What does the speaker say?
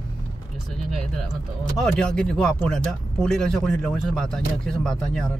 Gusto niya kaya dira man tuon. Oh, di agin gwapo na da. Puli lang siya kung hidlawan sa bata niya, at least ang bata niya ara.